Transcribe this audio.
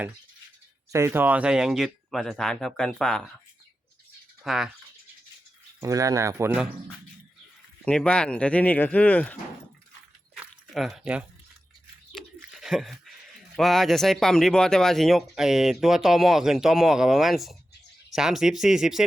ใส่ท่อใส่หยังยึดมาตรฐานครับ กันฟ้าผ่า เวลาหน้าฝนเนาะ ในบ้าน แต่ที่นี่ก็คือ เดี๋ยว ว่าจะใส่ปั๊มดีบ่ แต่ว่าสิยกไอ้ตัวตอม่อขึ้น ตอม่อก็ประมาณ 30-40 เซน